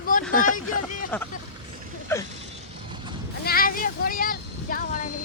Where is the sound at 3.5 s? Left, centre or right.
Left.